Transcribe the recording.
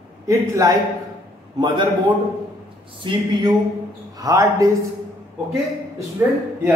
It like motherboard, CPU, hard disk. Okay student,